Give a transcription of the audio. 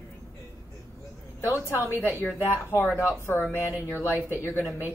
Don't tell me that you're that hard up for a man in your life that you're going to make